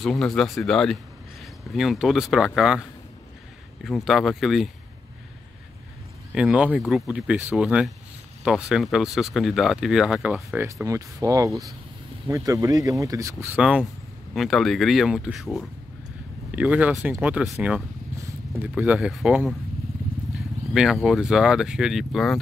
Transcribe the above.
As urnas da cidade vinham todas para cá, juntava aquele enorme grupo de pessoas, né? Torcendo pelos seus candidatos e virava aquela festa, muitos fogos, muita briga, muita discussão, muita alegria, muito choro. E hoje ela se encontra assim, ó, depois da reforma, bem arborizada, cheia de plantas.